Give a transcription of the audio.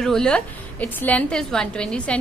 Ruler. Its length is 120 cm.